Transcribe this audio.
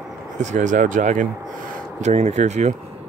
This guy's out jogging during the curfew.